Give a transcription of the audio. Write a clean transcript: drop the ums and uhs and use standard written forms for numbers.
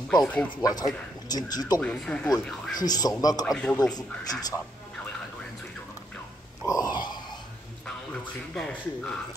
报偷出来，才紧急动员部队去守那个安托诺夫机场。啊！有情报泄露。